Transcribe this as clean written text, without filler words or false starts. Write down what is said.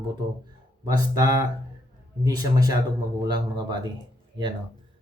Buto. Basta hindi siya masyadong magulang, mga buddy. Yan o.